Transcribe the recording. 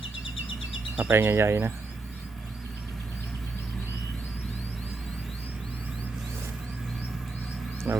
แปลงใหญ่ๆนะ เรา